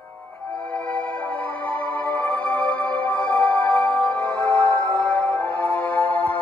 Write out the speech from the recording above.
(no speech)